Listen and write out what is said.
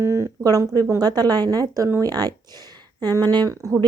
ᱜᱚᱲᱚᱢ ᱠᱩᱲᱤ ᱵᱚᱸᱜᱟ ᱛᱟᱞᱟᱭᱮᱱᱟᱭ, ᱛᱚ ᱱᱩᱭ ᱟᱡ ᱢᱟᱱᱮ ᱦᱩᱰᱤᱧ।